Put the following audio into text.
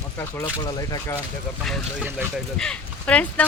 ಮಕ್ಕ ಸುಳ್ಳ ಪುಳ್ಳ ಲೈಟ್ ಹಾಕ್ಯಾಳ ಅಂತ ಕರ್ಕೊಂಡು ಹೋದ್ರು, ಏನು ಲೈಟ್ ಇಲ್ಲ. ಫ್ರೆಂಡ್ಸ್.